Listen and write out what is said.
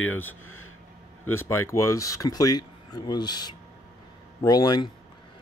This bike was complete. It was rolling.